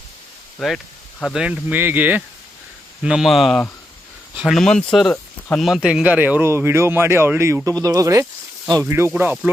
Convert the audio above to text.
Right, 18 ಮೇಗೆ ನಮ್ಮ Hanumanth sir, Hanumanth ಹೆಂಗಾರೆ ಅವರು video ಮಾಡಿ ಆಲ್ರೆಡಿ ಯೂಟ್ಯೂಬ್ದೊಳಗಡೆ ವಿಡಿಯೋ ಕೂಡ ಅಪ್ಲೋಡ್.